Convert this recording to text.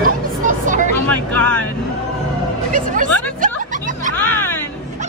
I'm so sorry. Oh my god. What is going on?